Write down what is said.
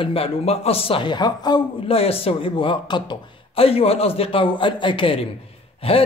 المعلومة الصحيحة أو لا يستوعبها قط. أيها الأصدقاء الأكارم.